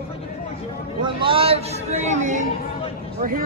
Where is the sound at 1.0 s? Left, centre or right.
Centre.